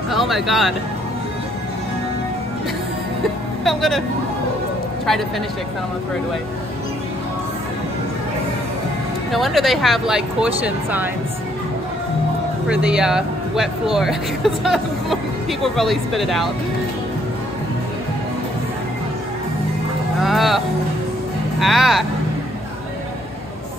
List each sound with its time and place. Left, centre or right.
0.1 s speech: centre
3.6 s speech: centre
9.3 s speech: centre
12.6 s speech: centre
20.2 s speech: centre